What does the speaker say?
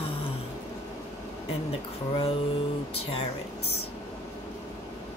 And the Crow Tarot.